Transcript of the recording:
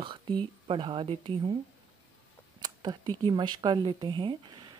तख्ती पढ़ा देती हूँ, तख्ती की मश्क कर लेते हैं।